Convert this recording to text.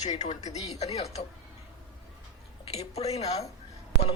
అని అర్థం. ఎప్పుడైనా మనం.